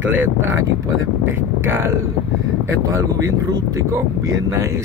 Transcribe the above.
Aquí puedes pescar. Esto es algo bien rústico, bien nice.